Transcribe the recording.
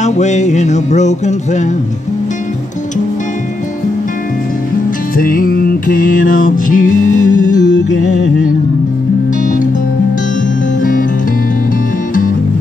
Way in a broken van, thinking of you again.